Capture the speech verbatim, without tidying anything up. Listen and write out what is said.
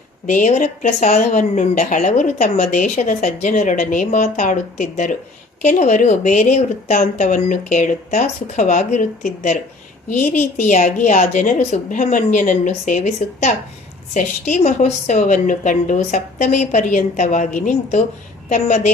ದೇವರ ಪ್ರಸಾದವನ್ನುಂಡ ಹಲವರು ತಮ್ಮ ದೇಶದ ಸಜ್ಜನರೊಡನೆ ಮಾತಾಡುತ್ತಿದ್ದರು. ಕೆಲವರು ಬೇರೆ ವೃತ್ತಾಂತವನ್ನು ಕೇಳುತ್ತಾ ಸುಖವಾಗಿರುತ್ತಿದ್ದರು. ಈ ರೀತಿಯಾಗಿ ಆ ಜನರು ಸುಬ್ರಹ್ಮಣ್ಯನನ್ನು ಸೇವಿಸುತ್ತಾ ಷಷ್ಠಿ ಮಹೋತ್ಸವವನ್ನು ಕಂಡು ಸಪ್ತಮಿ ಪರ್ಯಂತವಾಗಿ ನಿಂತು ತಮ್ಮ.